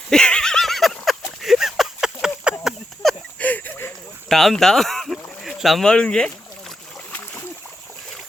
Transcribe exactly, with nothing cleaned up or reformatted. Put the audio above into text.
थांब थांब, सांभाळून घे.